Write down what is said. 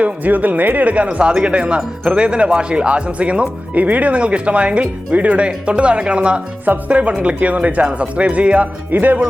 ജീവിതത്തിൽ നേടിയെടുക്കാനും സാധിക്കട്ടെ എന്ന് ഹൃദയത്തിന്റെ ഭാഷയിൽ ആശംസിക്കുന്നു. ഈ വീഡിയോ നിങ്ങൾക്ക് ഇഷ്ടമായെങ്കിൽ വീഡിയോയുടെ തൊട്ട് താഴെ കാണുന്ന subscribe button click ചെയ്യുന്നുണ്ട് ഈ ചാനൽ സബ്സ്ക്രൈബ് ചെയ്യുക. ഇതേപോലെ.